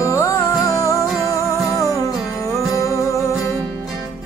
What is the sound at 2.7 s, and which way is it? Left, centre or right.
Music, left.